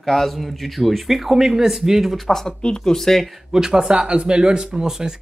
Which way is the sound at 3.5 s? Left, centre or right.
Centre.